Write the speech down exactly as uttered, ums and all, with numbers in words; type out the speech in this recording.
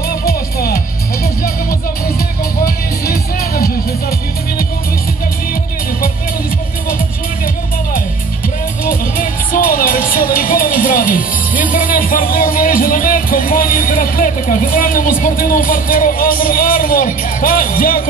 Пошта. Також дякуємо за призи компанії Swiss Energy, швейцарські вітаміни комплекси для всієї родини, партнеру зі спортивного харчування Herbalife, бренду Rexona, Rexona ніколи не зрадить, інтернет-партнер мережі Ланет, компанії Інтератлетика, генеральному спортивному партнеру Under Armour та дякую.